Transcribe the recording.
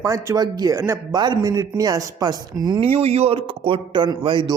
5 વાગ્યે અને 12 મિનિટની આસપાસ New York cotton વાયદો.